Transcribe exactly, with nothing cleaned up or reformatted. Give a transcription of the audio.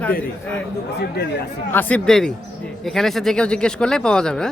Asif dairy. এখানে এসে যে কেউ জিজ্ঞেস করলে পাওয়া যাবে, হ্যাঁ?